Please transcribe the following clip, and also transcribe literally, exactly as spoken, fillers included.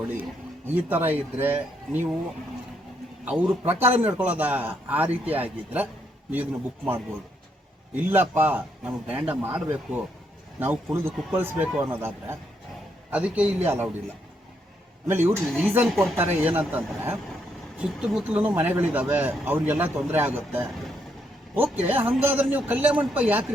ಈ ಥರ ಇದ್ದರೆ ನೀವು ಅವ್ರ ಪ್ರಕಾರ ನಡ್ಕೊಳ್ಳೋದ ಆ ರೀತಿ ಆಗಿದ್ರೆ ನೀವು ಇದನ್ನ ಬುಕ್ ಮಾಡ್ಬೋದು. ಇಲ್ಲಪ್ಪ, ನಮಗೆ ಬ್ಯಾಂಡ ಮಾಡಬೇಕು, ನಾವು ಕುಣಿದು ಕುಪ್ಪಳಿಸ್ಬೇಕು ಅನ್ನೋದಾದರೆ ಅದಕ್ಕೆ ಇಲ್ಲಿ ಅಲೌಡ್ ಇಲ್ಲ. ಆಮೇಲೆ ಇವ್ರು ರೀಸನ್ ಕೊಡ್ತಾರೆ ಏನಂತಂದ್ರೆ, ಸುತ್ತಮುತ್ತಲೂ ಮನೆಗಳಿದಾವೆ, ಅವ್ರಿಗೆಲ್ಲ ತೊಂದರೆ ಆಗುತ್ತೆ. ಓಕೆ, ಹಂಗಾದ್ರೆ ನೀವು ಕಲ್ಯಾಣ ಮಂಟಪ ಯಾಕೆ?